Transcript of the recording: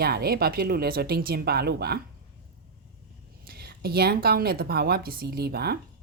ရတယ်။ဘာဖြစ်လို့လဲဆိုတော့ဒိန်ချဉ်ပါလို့ပါ။အရမ်းကောင်းတဲ့သဘာဝပစ္စည်းလေးပါ။